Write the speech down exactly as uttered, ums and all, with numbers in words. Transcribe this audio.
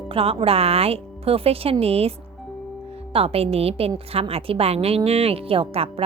เคราะห์ร้าย perfectionist ต่อไปนี้เป็นคำอธิบายง่ายๆ เกี่ยวกับ